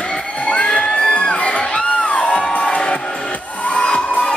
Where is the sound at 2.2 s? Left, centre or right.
Centre.